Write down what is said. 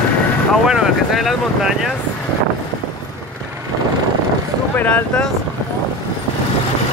Ah, bueno, acá se ven las montañas súper altas.